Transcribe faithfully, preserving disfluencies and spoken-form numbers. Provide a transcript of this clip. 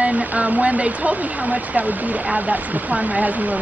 And um, when they told me how much that would be to add that to the pond, my husband went,